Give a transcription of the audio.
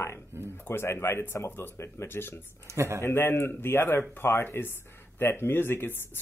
Of course, I invited some of those magicians. And then the other part is that music is